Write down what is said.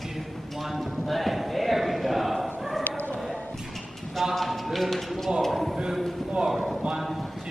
2, 1, leg. There we go. Soften, move forward, move forward. 1, 2.